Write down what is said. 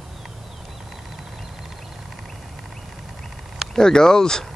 There it goes.